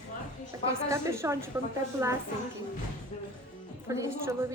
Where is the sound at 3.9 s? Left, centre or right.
Centre.